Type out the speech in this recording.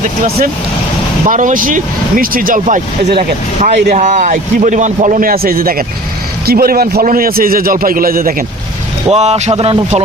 দেখতে পাচ্ছেন 12 মাসি মিষ্টি জলপাই। এই যে দেখেন, হাই রে হাই, কি পরিমাণ ফলন হয়ে আছে। এই যে দেখেন কি পরিমাণ ফলন হয়ে আছে এই যে জলপাইগুলো, এই যে দেখেন অসাধারণ ফলন।